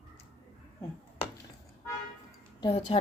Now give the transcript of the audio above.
এটা হচ্ছে।